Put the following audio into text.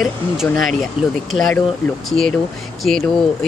Millonaria, lo declaro, lo quiero, quiero.